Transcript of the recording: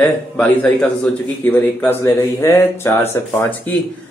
है, बाकी सारी क्लासेस हो चुकी, केवल एक क्लास ले रही है 4 से 5 की।